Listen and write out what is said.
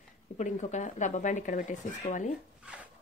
ఇప్పుడు ఇంకొక rubber band ఇక్కడ పెట్టేసేసుకోవాలి.